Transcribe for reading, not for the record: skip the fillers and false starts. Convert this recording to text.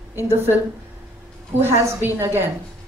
In the film, who has been again.